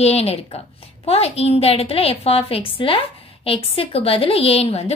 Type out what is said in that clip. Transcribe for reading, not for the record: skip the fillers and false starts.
ஏன்னு இருக்கு. இப்போ இந்த இடத்துல எஃப் ஆஃப் எக்ஸில் எக்ஸுக்கு பதில் ஏன்னு வந்து.